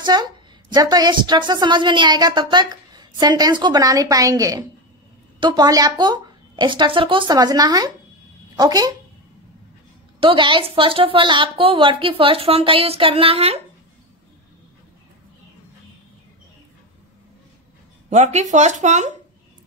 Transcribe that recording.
जब तक ये स्ट्रक्चर समझ में नहीं आएगा तब तक सेंटेंस को बना नहीं पाएंगे। तो पहले आपको स्ट्रक्चर को समझना है। ओके, तो guys first of all आपको वर्ब की फर्स्ट फॉर्म का यूज करना है। वर्ब की फर्स्ट फॉर्म।